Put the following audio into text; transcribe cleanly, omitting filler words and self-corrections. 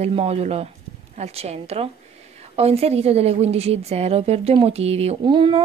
Del modulo al centro ho inserito delle 15-0 per due motivi. Uno,